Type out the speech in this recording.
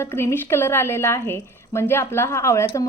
Creamish colour आलेला आहे, म्हणजे आपला हा आवळ्याचा.